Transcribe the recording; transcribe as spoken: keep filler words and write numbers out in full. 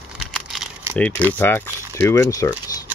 See, two packs, two inserts.